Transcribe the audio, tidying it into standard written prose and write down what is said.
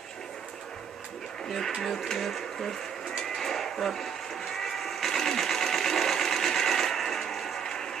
Нет, нет, нет, нет. Бар.